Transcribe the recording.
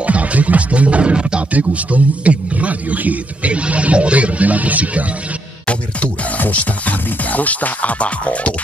Date gusto, date gusto en Radio Hit, el poder de la música. Cobertura, costa arriba, costa abajo.